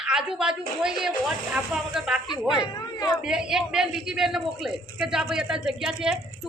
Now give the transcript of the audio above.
આજુબાજુ કોઈ એ વોટ આપવા વગર બાકી હોય તો એક બેન બીજી બેનને મોકલે કે જા ભાઈ, અત્યારે જગ્યા છે, તું.